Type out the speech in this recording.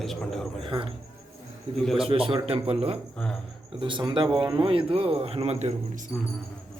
ದೇಶಪಾಂಡೆ ಅವ್ರ ಮನೆ. ಹಾಂ ರೀ, ಇದು ಬಸವೇಶ್ವರ ಟೆಂಪಲ್ಲು. ಅದು ಸಮದಾ ಭವನು, ಇದು ಹನುಮಂತ ದೇವ್ರ ಗುಡಿ ಸರ್.